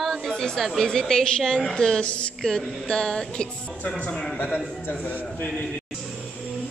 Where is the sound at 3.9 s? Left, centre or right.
Left.